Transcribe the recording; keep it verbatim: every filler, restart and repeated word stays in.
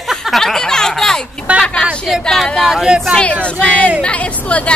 Pa gen bagay ki pa kache Pataje, pataje. Jwenn Maestro.